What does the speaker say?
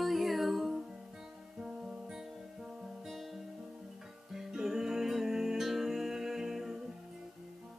You.